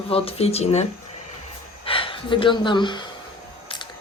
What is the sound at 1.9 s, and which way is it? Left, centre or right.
Speech, centre.